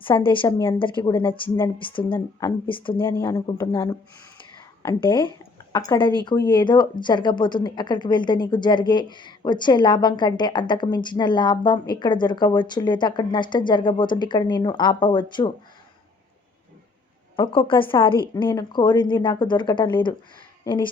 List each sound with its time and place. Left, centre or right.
0.0 s speech: left
17.3 s speech: left